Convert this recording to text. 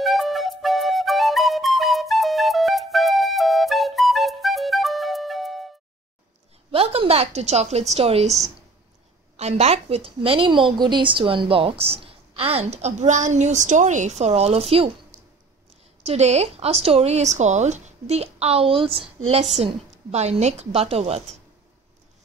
Welcome back to Chocolate Stories. I'm back with many more goodies to unbox and a brand new story for all of you. Today, our story is called The Owl's Lesson by Nick Butterworth.